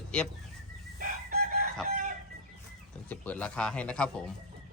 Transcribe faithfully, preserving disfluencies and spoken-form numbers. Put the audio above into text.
F ครับ ถึงจะเปิดราคาให้นะครับผม